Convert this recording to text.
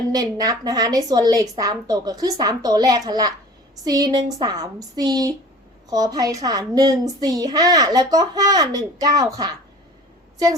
เน้นหนักนะคะ ในส่วนเลข 3 ตัวก็คือ 3 ตัวแรกค่ะละ 413 4 ขออภัยค่ะ 145 แล้วก็ 519 ค่ะ เซียน